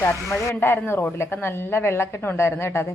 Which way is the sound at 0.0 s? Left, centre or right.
Left.